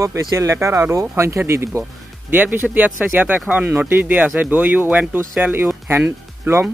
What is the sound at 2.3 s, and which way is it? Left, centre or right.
Speech, right.